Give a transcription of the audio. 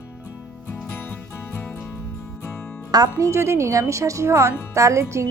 আপনি যদি নিরামিষাশী হন তাহলে চিংড়ি।